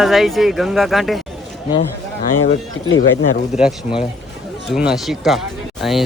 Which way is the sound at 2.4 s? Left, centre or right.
Left.